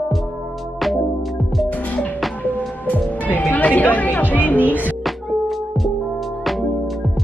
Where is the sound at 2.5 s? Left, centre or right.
Left.